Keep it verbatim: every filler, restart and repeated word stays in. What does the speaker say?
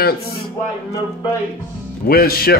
Right in their face. Whiz shit.